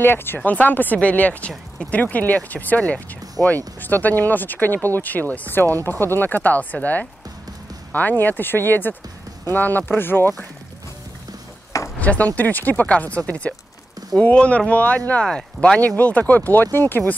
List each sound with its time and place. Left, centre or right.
0.0 s speech: left
0.4 s speech: left
5.9 s speech: left
12.0 s speech: left
15.2 s speech: centre
16.0 s speech: left
16.7 s speech: left